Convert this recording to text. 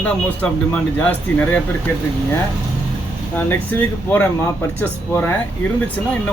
தான் most of demand ஜாஸ்தி, நிறைய பேர் கேட்டிருக்கீங்க. நான் நெக்ஸ்ட் வீக் போகிறேம்மா, பர்ச்சேஸ் போகிறேன். இருந்துச்சுன்னா இன்னும்.